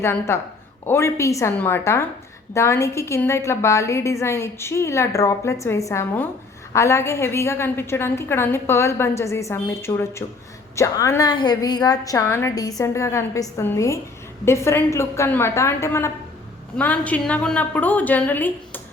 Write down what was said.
ఇదంతా old piece అన్నమాట. దానికి కింద ఇట్లా బాలీ డిజైన్ ఇచ్చి ఇలా డ్రాప్లెట్స్ వేసాము. అలాగే హెవీగా కనిపించడానికి ఇక్కడ అన్ని పర్ల్ బంచెస్ వేసాము. మీరు చూడొచ్చు, చాలా హెవీగా చాలా డీసెంట్గా కనిపిస్తుంది. డిఫరెంట్ లుక్ అనమాట. అంటే మనం చిన్నగా ఉన్నప్పుడు జనరలీ.